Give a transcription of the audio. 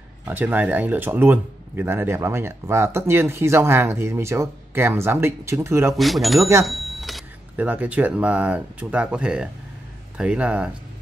Ở trên này thì anh lựa chọn luôn. Viên đá này đẹp lắm anh ạ. Và tất nhiên khi giao hàng thì mình sẽ có kèm giám định chứng thư đá quý của nhà nước nhá. Đây là cái chuyện mà chúng ta có thể thấy là.